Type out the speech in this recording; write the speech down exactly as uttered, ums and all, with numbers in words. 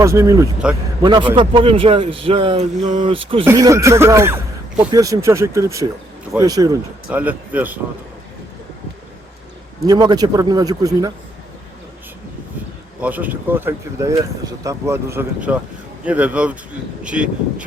Poważnymi ludźmi. Tak? Bo na przykład powiem, że, że no, z Kuzminem przegrał po pierwszym ciosie, który przyjął w pierwszej rundzie. No ale wiesz, no, Nie mogę cię porównywać do Kuzmina? Możesz, tylko tak mi się wydaje, że tam była dużo większa, nie wiem, no ci, ci.